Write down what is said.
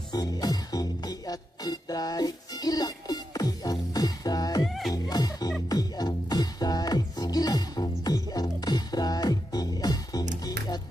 Sige lang. Sige lang.